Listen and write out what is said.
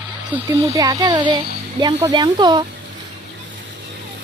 છુટ્ટી મોટી હાકેલો છે બેંકો બેંકો.